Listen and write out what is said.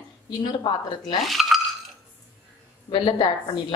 இன்னொரு பாத்திரத்தில் வெல்லத்தை ஆட் பண்ணிடலாம்.